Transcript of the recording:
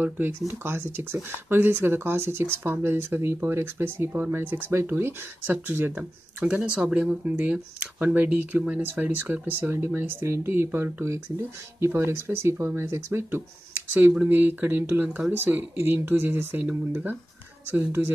Two x into cos hx. మనకు తెలుసు కదా, cos HX formula తెలుసు కదా, e power x plus e power minus x by టూని సబ్స్టిట్యూట్ చేద్దాం, ఓకేనా? సో అప్పుడు ఏమవుతుంది? 1 by d cube minus 5 d square plus 7 d minus 3 into e power two x into e power x plus e power minus x by two. So ఇప్పుడు మీరు ఇక్కడ ఇంటూలో ఉంది కాబట్టి, సో ఇది ఇంటూ చేసేసేయండి ముందుగా. So into.